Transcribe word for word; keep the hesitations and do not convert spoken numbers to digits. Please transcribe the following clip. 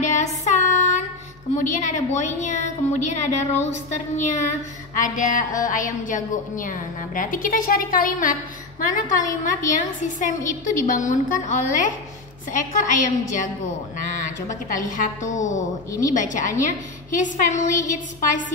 Ada sun, kemudian ada boynya, kemudian ada roosternya, ada uh, ayam jagonya. Nah, berarti kita cari kalimat mana kalimat yang si Sam itu dibangunkan oleh seekor ayam jago. Nah, coba kita lihat tuh. Ini bacaannya his family eats spicy.